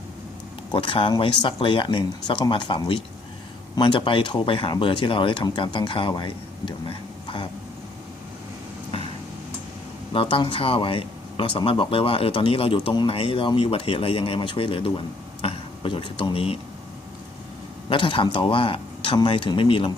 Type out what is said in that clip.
กดค้างไว้สักระยะหนึ่งสักประมาณ3วิ มันจะไปโทรไปหาเบอร์ที่เราได้ทำการตั้งค่าไว้ เดี๋ยวนะ ภาพ เราตั้งค่าไว้ เราสามารถบอกได้ว่าเออตอนนี้เราอยู่ตรงไหน เรามีอุบัติเหตุอะไรยังไงมาช่วยเหลือด่วน ประโยชน์คือตรงนี้ แล้วถ้าถามต่อว่าทำไมถึงไม่มีลำ